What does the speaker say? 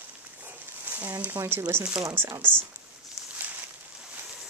And you're going to listen for lung sounds.